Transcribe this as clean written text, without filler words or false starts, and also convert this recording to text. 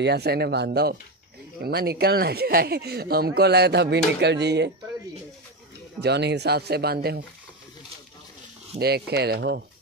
से ने बांधो, इमा निकल ना जाए, हमको लगा था अभी निकल जाइए। जौन हिसाब से बांधे हो देखे रहो।